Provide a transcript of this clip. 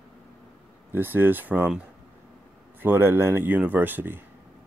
This is from Florida Atlantic University.